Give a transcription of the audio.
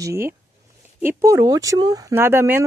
E por último, nada menos